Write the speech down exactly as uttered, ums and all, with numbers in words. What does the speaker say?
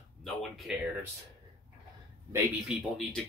No one cares. Maybe people need to